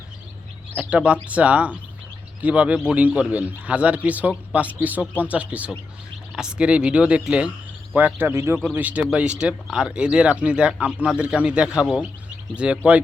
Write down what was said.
একটা বাচ্চা কিভাবে বোর্ডিং করবেন, 1000 পিস হোক, 5 পিস হোক, 50 পিস হোক। আজকের এই ভিডিও দেখলে কয়েকটা ভিডিও করবো step by step. আর এদের আপনাদেরকে আমি দেখাবো যে কয়।